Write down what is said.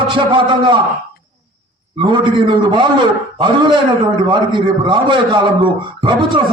పక్షపాతంగా 100కి 100 వాళ్ళు అర్హులైనటువంటి వారికి రేపు రాబోయే కాలంలో ప్రభుత్వ.